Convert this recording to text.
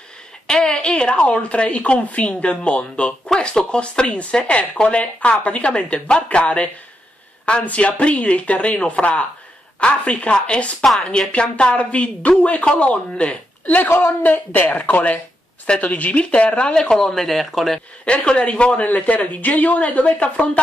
E era oltre i confini del mondo. Questo costrinse Ercole a praticamente varcare, anzi aprire il terreno fra Africa e Spagna e piantarvi due colonne, le colonne d'Ercole. Stretto di Gibilterra, le colonne d'Ercole. Ercole arrivò nelle terre di Gerione e dovette affrontare